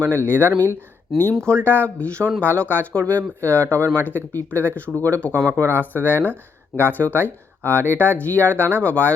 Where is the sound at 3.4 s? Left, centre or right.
Right.